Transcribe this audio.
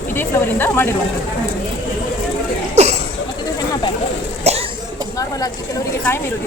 ಇದೇ ಫ್ಲವರಿಂದ ಮಾಡಿರುವಂಥದ್ದು. ಮತ್ತು ಇದು ಹೆನ್ನ ಪ್ಯಾಕ್. ನಾರ್ಮಲ್ ಆಗಿ ಕೆಲವರಿಗೆ ಟೈಮ್ ಇರುವುದಿಲ್ಲ.